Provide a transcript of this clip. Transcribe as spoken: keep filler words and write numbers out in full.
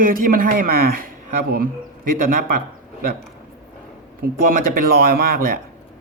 ที่มันให้มาครับผมนี่แต่หน้าปัดแบบ ผมกลัวมันจะเป็นรอยมากเลยอะ